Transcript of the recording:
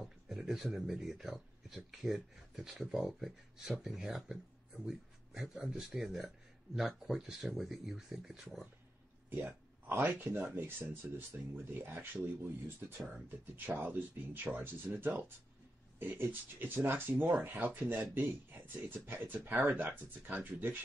And it isn't a mini adult. It's a kid that's developing. Something happened. And we have to understand that. Not quite the same way that you think it's wrong. Yeah. I cannot make sense of this thing where they actually will use the term that the child is being charged as an adult. It's an oxymoron. How can that be? It's a paradox. It's a contradiction.